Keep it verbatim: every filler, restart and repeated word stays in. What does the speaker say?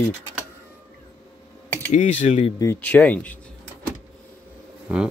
Easily be changed. Huh?